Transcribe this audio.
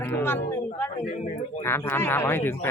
วันหนึ่งก็หนึ่ง ถามเอาให้ถึง